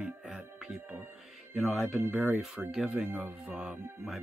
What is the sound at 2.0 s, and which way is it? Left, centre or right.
Speech, right.